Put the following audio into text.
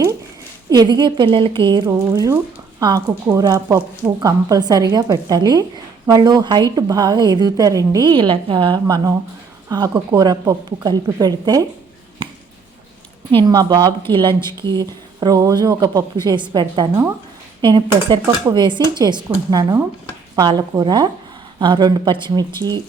ఎదిగే పిల్లలకి రోజు ఆకుకూర పప్పు కంపల్సరీగా పెట్టాలి. వాళ్ళు హైట్ బాగా ఎదుగుతారండి ఇలాగా మనం ఆకుకూర పప్పు కలిపి పెడితే. నేను మా బాబుకి లంచ్కి రోజు ఒక పప్పు చేసి పెడతాను. నేను పెసరపప్పు వేసి చేసుకుంటున్నాను. పాలకూర, 2 పచ్చిమిర్చి.